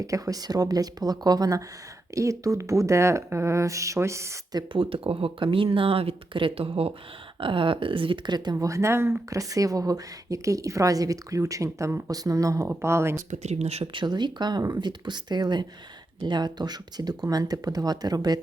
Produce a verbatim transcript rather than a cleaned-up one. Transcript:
Якихось роблять, полакована. І тут буде е, щось типу такого каміна відкритого, е, з відкритим вогнем красивого, який і в разі відключень там основного опалення потрібно, щоб чоловіка відпустили для того, щоб ці документи подавати, робити.